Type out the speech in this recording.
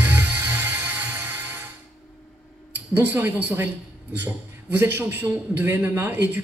Bonsoir Yvan Saurel. Bonsoir. Vous êtes champion de MMA et du